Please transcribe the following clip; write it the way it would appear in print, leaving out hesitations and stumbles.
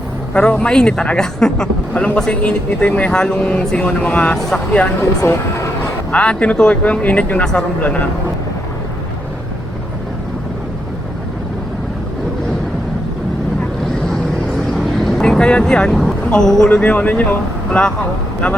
Pero mainit talaga. Alam ko kasi yung init dito yung may halong singaw ng mga sasakyan, usok. Ah, tinutukoy ko yung init yung nasa Romblon na. Yung kaya diyan, mahuhulog yung ano nyo, oh, plaka oh. Laban.